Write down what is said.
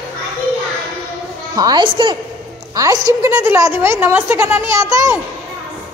हाँ, ice cream, ice cream किसने दिला दी भाई? नमस्ते करना नहीं आता है?